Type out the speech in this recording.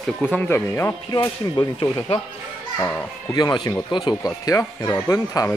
구성점이에요. 필요하신 분 이쪽 오셔서 구경하신 것도 좋을 것 같아요. 여러분 다음에.